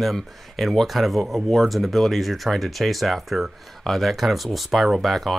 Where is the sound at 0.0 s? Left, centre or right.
Centre.